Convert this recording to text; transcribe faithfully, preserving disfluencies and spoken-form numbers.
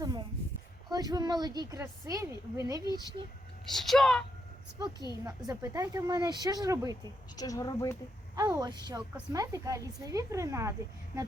Розумом. Хоч ви молоді й красиві, ви не вічні. Що? Спокійно, запитайте в мене, що ж робити. Що ж робити? А ось що, косметика, лісові принади. На